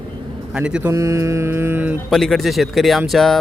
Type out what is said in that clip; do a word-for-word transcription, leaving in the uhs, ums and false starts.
आणि तिथून पलीकडचे शेतकरी आमच्या.